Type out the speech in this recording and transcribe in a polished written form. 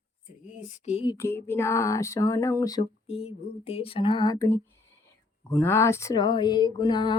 সৃষ্টি বিনাশনং শক্তিভূতে সনাতনী গুণাশ্রয়ে।